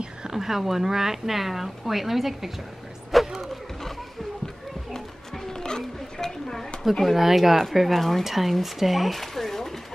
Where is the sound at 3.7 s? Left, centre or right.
Centre.